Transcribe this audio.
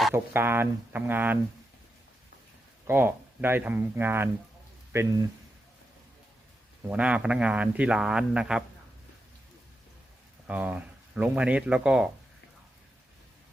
ประสบการณ์ทำงาน ก็ได้ทำงานเป็น หัวหน้าพนักงานที่ร้านนะครับ ลงพาณิชย์แล้วก็